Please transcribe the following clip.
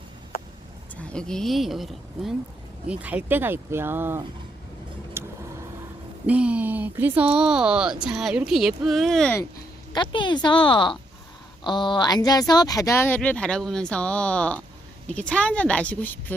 자, 여기 여러분, 여기 갈대가 있고요. 네, 그래서 자, 이렇게 예쁜 카페에서 앉아서 바다를 바라보면서 이렇게 차 한잔 마시고 싶은.